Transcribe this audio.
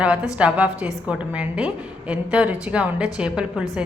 తర్వాత stove off చేసుకోవటమే అండి. ఎంతో రుచిగా ఉండే చేపల పులుసు.